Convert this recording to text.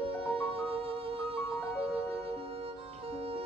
(no speech)